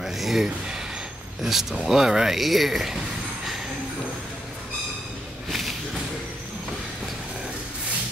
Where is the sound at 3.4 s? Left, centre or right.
Centre.